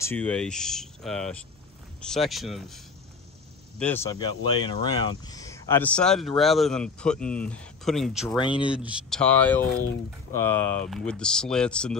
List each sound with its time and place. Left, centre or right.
0.0 s speech: centre
3.8 s speech: centre
8.4 s speech: centre
8.6 s speech: centre